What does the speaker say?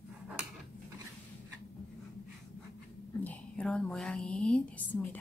네, 이런 모양이 됐습니다.